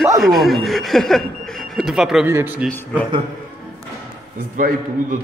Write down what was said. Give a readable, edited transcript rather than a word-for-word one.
Padło mi! 2 promile 32. Z 2,5 do